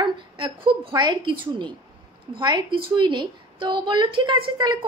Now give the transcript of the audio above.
খুব ভয়ের কিছু নেই, ভয়ের কিছুই নেই। তো ও বললো ঠিক আছে তাহলে।